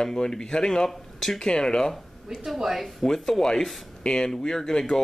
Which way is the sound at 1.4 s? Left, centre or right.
Centre.